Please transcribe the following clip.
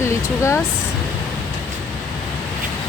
লিচু গাছ।